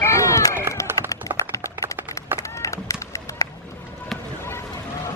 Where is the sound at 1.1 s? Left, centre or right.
Left.